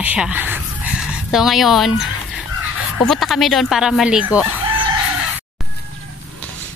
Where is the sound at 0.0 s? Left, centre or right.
Centre.